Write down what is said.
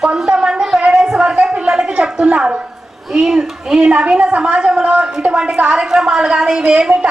కొంతమంది పేరెంట్స్ వరకే పిల్లలకి చెప్తున్నారు. ఈ నవీన సమాజంలో ఇటువంటి కార్యక్రమాలు కానీ ఇవేమి.